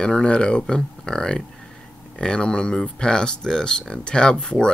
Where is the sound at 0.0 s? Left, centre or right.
Centre.